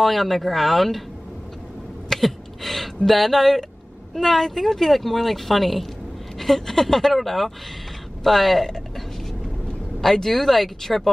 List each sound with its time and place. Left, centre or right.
0.0 s speech: centre
2.0 s a sound: centre
3.1 s speech: centre